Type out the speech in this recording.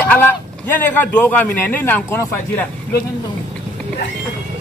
Ala, yanni e ka duwawu ka minɛ, ne na n kɔnɔ fa ji la.